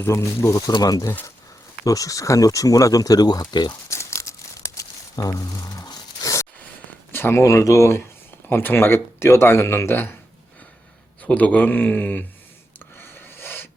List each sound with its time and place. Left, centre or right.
0.0 s speech: left
0.8 s speech: left
3.8 s crumpling: left
7.1 s a sound: left
7.4 s speech: left
8.4 s speech: left
11.2 s speech: centre
13.0 s rub: left